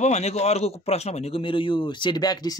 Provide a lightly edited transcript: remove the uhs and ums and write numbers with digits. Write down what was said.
अब भनेको अर्को प्रश्न भनेको मेरो यो सेटब्याक।